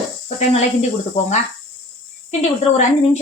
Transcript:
ஒரு டைம் நல்லா கிண்டி கொடுத்துக்கோங்க. கிண்டி கொடுத்துட்டு ஒரு 5 நிமிஷம்.